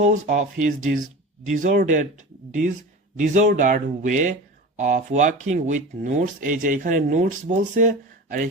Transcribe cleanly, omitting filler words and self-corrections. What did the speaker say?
Of his disordered way of working with notes. এই যে এখানে নোটস বলছে আর।